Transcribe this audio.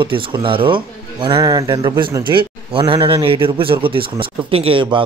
తీసుకున్నారు. 110 రూపీస్ నుంచి 180 రూపీస్ వరకు తీసుకున్నారు. 15 KG box.